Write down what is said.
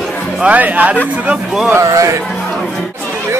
All right, add it to the book. All right.